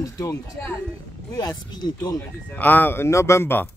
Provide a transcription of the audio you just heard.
Tonga. We are speaking Tonga. No Bemba.